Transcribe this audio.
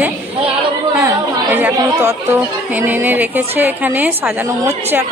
হ্যাঁ, এই যে এখনো তত্ত্ব এনে এনে রেখেছে, এখানে সাজানো হচ্ছে।